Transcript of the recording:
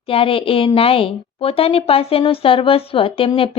ત્યારે એ નાયે પોતાની પાસેનું સર્વસ્વ તેમને.